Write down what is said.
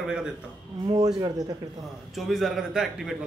रुपये का देता हूँ। मौज कर देता फिर तो। हाँ, 24,000 का देता है एक्टिवेट।